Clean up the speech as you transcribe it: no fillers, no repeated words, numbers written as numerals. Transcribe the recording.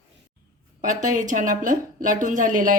आता हे छान आपलं लाटून झालेलं आहे.